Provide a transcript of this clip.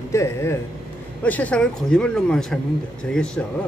돼. 세상을 거짓말로만 살면 되겠어.